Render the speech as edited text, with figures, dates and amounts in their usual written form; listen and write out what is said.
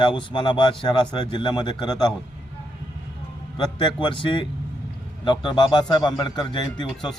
या उस्मानाबाद शहरासह जिल्ह्यामध्ये करत आहोत. प्रत्येक वर्षी डॉक्टर बाबासाहेब आंबेडकर जयंती उत्सव.